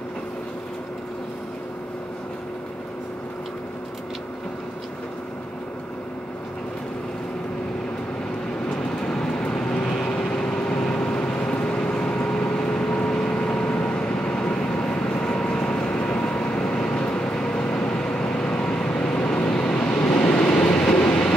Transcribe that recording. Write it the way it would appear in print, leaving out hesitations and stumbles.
(no speech)